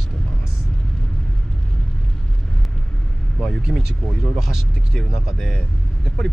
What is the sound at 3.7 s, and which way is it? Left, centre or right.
Speech, centre.